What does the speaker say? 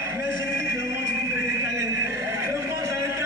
Mais je quitte le monde du coupé décalé. Le monde dans lequel